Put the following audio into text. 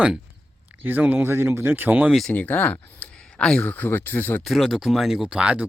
귀성 농사 지는 분들은 경험이 있으니까 아이고 그거 주워 들어도 그만이고 봐도.